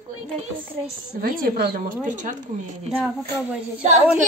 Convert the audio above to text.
Такой красивый. Давайте я, правда, может, перчатку мне одеть? Да, попробуй одеть. Да, он